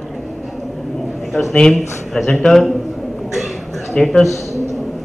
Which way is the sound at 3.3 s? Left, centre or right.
Centre.